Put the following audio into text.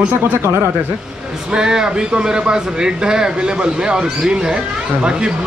कौन सा कौन सा कलर आता है सर? इसमें अभी तो मेरे पास रेड है अवेलेबल में और ग्रीन है, बाकी ब्लू।